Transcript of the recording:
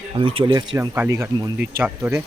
আমি চলে এসেছিলাম কালীঘাট মন্দির চত্বরে।